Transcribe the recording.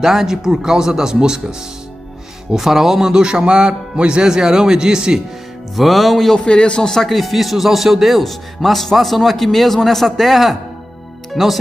Por causa das moscas. O faraó mandou chamar Moisés e Arão e disse: Vão e ofereçam sacrifícios ao seu Deus, mas façam-no aqui mesmo nessa terra. Não se